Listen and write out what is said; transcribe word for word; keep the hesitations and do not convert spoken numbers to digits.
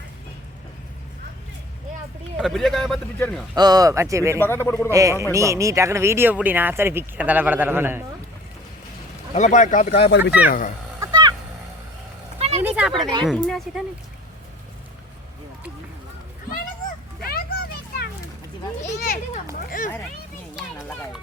அல்ல, பெரிய காயை பார்த்து பிச்சருங்க. ஓ ஓ, மச்சி பெரிய பக்கத்துல போட்டு கொடுங்க. ஏ நீ நீ டக்குனு வீடியோ புடி, நான் சரி பிக்கிறேன். தலை பட தலை பட. நல்லா பாய காத்து காயை பார்த்து பிச்சருங்க. இனி சாப்பிட வேணாம், தின்னாச்சு தானே. நல்லா காய.